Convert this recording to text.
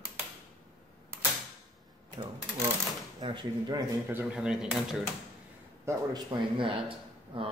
So, well, actually didn't do anything because I don't have anything entered. That would explain that.